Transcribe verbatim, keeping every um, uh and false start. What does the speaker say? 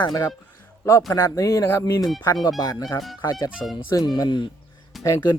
ากนะครับ รอบขนาดนี้นะครับมี พัน กว่าบาทนะครับ ค่าจัดส่งซึ่งมันแพงเกิน